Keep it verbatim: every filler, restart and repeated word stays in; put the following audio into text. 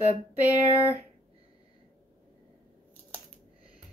The bear.